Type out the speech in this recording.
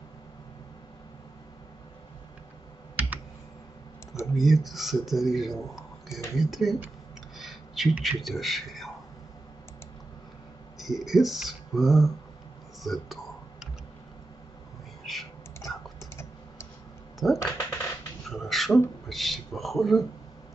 Объект Set Origin геометрии чуть-чуть расширил. И S по Z уменьшил. Так вот. Так, хорошо, почти похоже.